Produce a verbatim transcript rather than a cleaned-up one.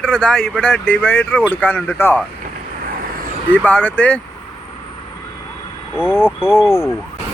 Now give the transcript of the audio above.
ഇതാ ഇവിടെ ഡിവൈഡർ കൊടുക്കാനുണ്ട് കേട്ടോ ഈ ഭാഗത്ത്. ഓഹോ.